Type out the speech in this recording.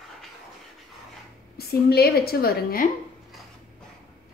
சிம்லே வச்சு வருங்க.